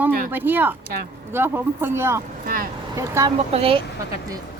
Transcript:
หมูไปเที่ยว จ้ะ เหลือผมคนเดียว ใช่ เหตุการณ์ปกติ ปกติ